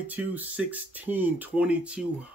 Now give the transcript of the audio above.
216, 22.